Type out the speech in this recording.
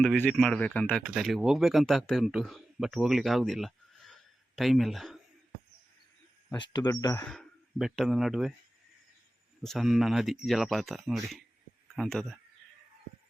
ಒಂದು ವಿಸಿಟ್ ಮಾಡಬೇಕಂತ ಆಗ್ತದೆ, ಅಲ್ಲಿ ಹೋಗ್ಬೇಕಂತ ಆಗ್ತಾ ಉಂಟು, ಬಟ್ ಹೋಗ್ಲಿಕ್ಕೆ ಆಗುದಿಲ್ಲ, ಟೈಮ್ ಇಲ್ಲ. ಅಷ್ಟು ದೊಡ್ಡ ಬೆಟ್ಟದ ನಡುವೆ ಸಣ್ಣ ನದಿ, ಜಲಪಾತ ನೋಡಿ ಕಾಣ್ತದೆ.